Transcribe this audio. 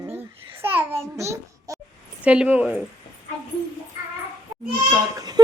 70. Selim.